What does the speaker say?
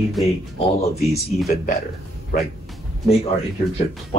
Make all of these even better, right? Make our internship